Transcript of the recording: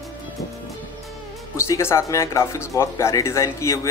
उसी के साथ में यहाँ ग्राफिक्स बहुत प्यारे डिज़ाइन किए हुए।